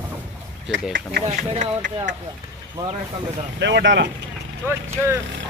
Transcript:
ये देख लो माशाल्लाह। ले वो डाला।